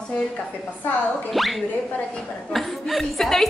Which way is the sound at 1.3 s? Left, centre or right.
Centre.